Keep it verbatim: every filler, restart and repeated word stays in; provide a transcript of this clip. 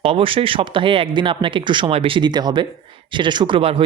অবশ্যই সপ্তাহে একদিন আপনাকে একটু সময় বেশি দিতে হবে, সেটা শুক্রবার।